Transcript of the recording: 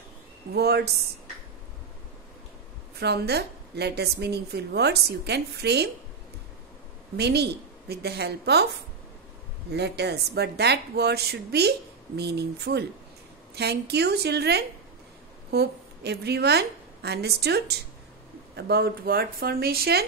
Words from the letters, meaningful words you can frame many with the help of letters, but that word should be meaningful. Thank you, children. Hope everyone understood about word formation.